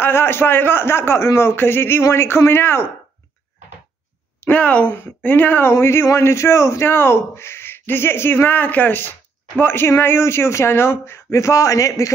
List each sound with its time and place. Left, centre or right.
0.0 s speech: left
4.4 s speech: left